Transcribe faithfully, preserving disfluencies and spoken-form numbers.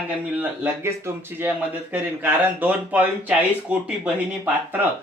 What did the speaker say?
मी ल- लगेच तुमची जे मदत करेन, कारण दोन पॉईंट चाळीस कोटी बहिणी पात्र.